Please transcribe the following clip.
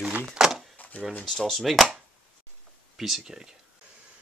Duty. We're going to install some ink. Piece of cake.